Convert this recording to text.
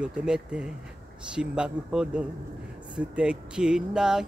を止めてしまうほど素敵な。